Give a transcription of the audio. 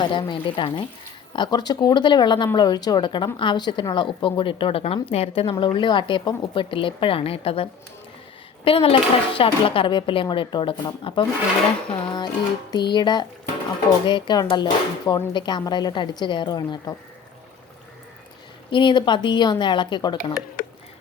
വരാൻ വേണ്ടിയിട്ടാണ്. കുറച്ച് കൂടുതൽ വെള്ളം നമ്മൾ ഒഴിച്ചു കൊടുക്കണം. ആവശ്യത്തിനുള്ള ഉപ്പും കൂടി ഇട്ട് കൊടുക്കണം. നേരത്തെ നമ്മൾ ഉള്ളി വാട്ടിയപ്പം ഉപ്പിട്ടില്ല, ഇപ്പോഴാണ് ഇട്ടത്. പിന്നെ നല്ല ഫ്രഷ് ആയിട്ടുള്ള കറിവേപ്പിലയും കൂടി ഇട്ട് കൊടുക്കണം. അപ്പം ഇവിടെ ഈ തീയുടെ പുകയൊക്കെ ഉണ്ടല്ലോ, ഫോണിന്റെ ക്യാമറയിലോട്ട് അടിച്ച് കയറുവാണ് കേട്ടോ. ഇനി ഇത് പതിയെ ഒന്ന് ഇളക്കി കൊടുക്കണം.